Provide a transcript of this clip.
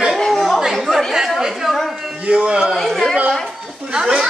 You, pretty good.